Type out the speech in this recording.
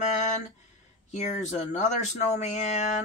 Here's another snowman.